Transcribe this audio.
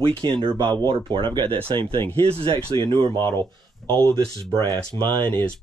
Weekender by Waterport. I've got that same thing. His is actually a newer model. All of this is brass. Mine is